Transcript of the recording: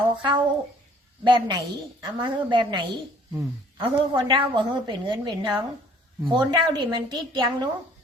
เอาเข้าแบบไหน เอามาฮื้อแบบไหน เอาฮื้อคนเฒ่าบ่ฮื้อเป๋นเงินเป๋นทอง คนเฒ่าตี้มันติดเตียงเนาะ